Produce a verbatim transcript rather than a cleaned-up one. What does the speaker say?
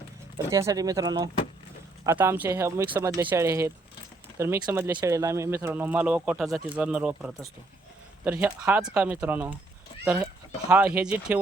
तर त्यासाठी मित्रांनो, आता आमच्या ह्या मिक्समधल्या शेळ्या आहेत, तर मिक्समधल्या शेळीला आम्ही मित्रांनो मालवा कोठा जातीचा नर वापरत असतो. तर ह्या हाच का मित्रांनो, तर हा हे जे ठेवून.